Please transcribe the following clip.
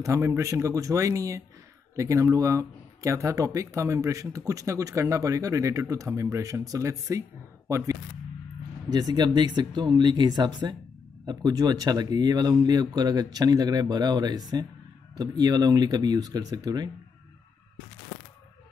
Thumb impression का कुछ हुआ ही नहीं है, लेकिन हम लोग क्या था topic thumb impression, तो कुछ ना कुछ करना पड़ेगा related to thumb impression. So let's see what we, जैसे कि आप देख सकते हो उंगली के हिसाब से आपको जो अच्छा लगे, ये वाला उंगली आपको अगर अच्छा नहीं लग रहा है, बड़ा हो रहा है इससे, तो ये वाला उंगली का भी यूज़ कर सकते हो, राइट।